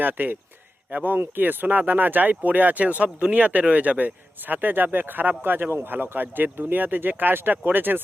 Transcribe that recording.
এবং কি সোনা দানা যাই পড়ে আছেন সব দুনিয়াতে রয়ে যাবে, সাথে যাবে খারাপ কাজ এবং ভালো কাজ। যে দুনিয়াতে যে কাজটা করেছেন।